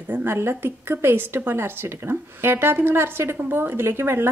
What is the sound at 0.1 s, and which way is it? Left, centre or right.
A woman's voice, right.